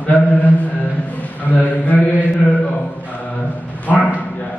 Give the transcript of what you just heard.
Daniel, and I'm the evaluator of Mark. Yeah.